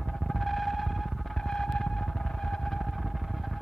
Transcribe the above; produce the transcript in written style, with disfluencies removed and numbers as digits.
(no speech)